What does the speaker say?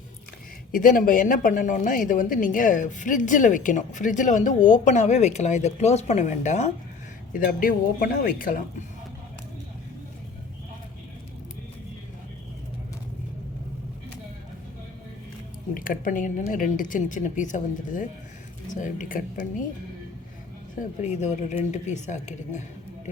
இதை நம்ம என்ன பண்ணணும்னா, இதை வந்து நீங்கள் ஃப்ரிட்ஜில் வைக்கணும். ஃப்ரிட்ஜில் வந்து ஓப்பனாகவே வைக்கலாம். இதை க்ளோஸ் பண்ண வேண்டாம். இதை அப்படியே ஓப்பனாக வைக்கலாம். இப்படி கட் பண்ணிங்கன்னா ரெண்டு சின்ன சின்ன பீஸாக வந்துடுது. ஸோ இப்படி கட் பண்ணி, ஸோ இப்படி இதை ஒரு ரெண்டு பீஸாக ஆக்கிடுங்க.